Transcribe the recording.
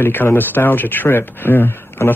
Really kind of nostalgia trip. Yeah. And I